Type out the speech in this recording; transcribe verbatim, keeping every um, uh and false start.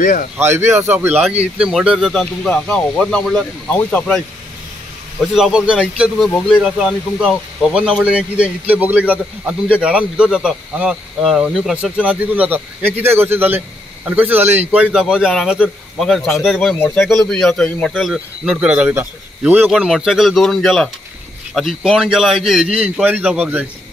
Highway आसा पळय लागीं इतले मर्डर जाता आनी तुमकां हांगा खबर ना म्हणल्यार हांवूय सरप्रायज. अशें जावपाक जायना. इतले तुमी बगलेक आसा आनी तुमकां खबर ना म्हणल्यार हें कितें? इतले बगलेक जाता आनी तुमच्या घरान भितर जाता, हांगा न्यू कन्स्ट्रक्शन आहा तितून जाता. हें कित्याक अशें जालें आनी कशें जालें? इन्क्वायरी जावपाक जाय. आनी हांगासर म्हाका सांगता पळय मोटरसायकल बी आसा, ही मोटरसायकल नोट करा दाखयता. ह्यो कोण मोटरसायकल दवरून गेला, आतां कोण गेला हेजी हेजी इन्क्वायरी जावपाक जाय.